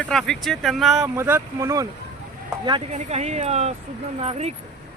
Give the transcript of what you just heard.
ट्रॅफिकचे त्यांना मदत म्हणून या ठिकाणी काही सुज्ञ नागरिक.